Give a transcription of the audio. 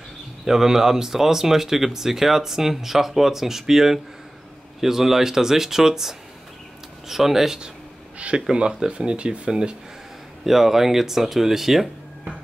Ja, wenn man abends draußen möchte, gibt es die Kerzen, Schachboard zum Spielen. Hier so ein leichter Sichtschutz. Schon echt schick gemacht, definitiv, finde ich. Ja, rein geht's natürlich hier.